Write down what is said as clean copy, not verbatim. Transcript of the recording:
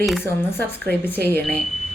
Please ഒന്ന് subscribe ചെയ്യണേ.